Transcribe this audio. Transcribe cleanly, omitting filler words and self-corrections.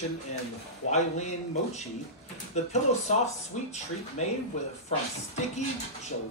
In Hualien mochi, the pillow soft sweet treat made from sticky